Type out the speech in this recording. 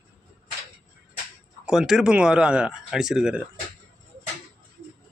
கொஞ்சம் திருப்புங்க, வரும் அதை அடிச்சிருக்கிறது.